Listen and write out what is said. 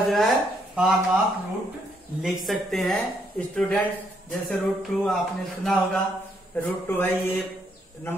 जो है form of root लिख सकते हैं स्टूडेंट। जैसे √2 आपने सुना होगा, √2 है ये।